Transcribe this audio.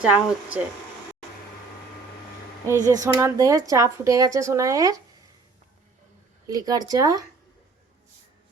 চা হচ্ছে। এই যে সোনার দেহে চা ফুটে গেছে, সোনাইয়ের লিকার চা।